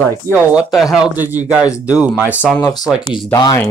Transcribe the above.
Like, yo, what the hell did you guys do? My son looks like he's dying.